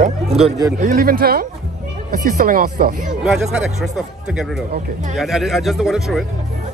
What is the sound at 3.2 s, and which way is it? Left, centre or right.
Speech, centre.